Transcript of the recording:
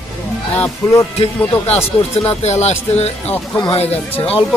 Floor ঠিক মতো কাজ করছে না, তেল আসতে অক্ষম হয়ে যাচ্ছে। অল্প।